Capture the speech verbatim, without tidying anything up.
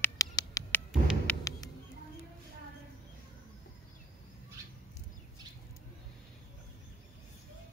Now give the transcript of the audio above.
(no speech)